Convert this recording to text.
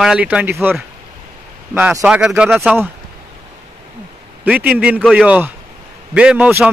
कर्णाली 24 मा स्वागत गर्दछौँ। 2-3 दिनको यो बेमौसम।